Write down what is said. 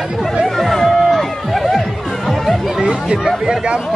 Licin, pikir gampang.